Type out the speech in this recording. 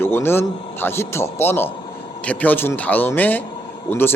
요거는 다 히터, 버너 데펴준 다음에 온도.